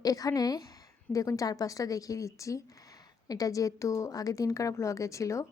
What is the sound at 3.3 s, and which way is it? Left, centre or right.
A woman's voice, left.